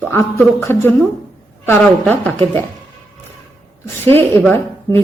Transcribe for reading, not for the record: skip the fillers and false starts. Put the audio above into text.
তো আত্মরক্ষার জন্য তারা ওটা তাকে দেয়। তো সে এবার।